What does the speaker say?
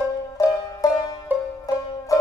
(no speech)